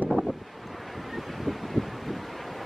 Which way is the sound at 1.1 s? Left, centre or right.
Centre.